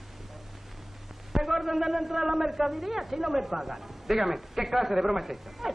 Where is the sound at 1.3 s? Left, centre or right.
Centre.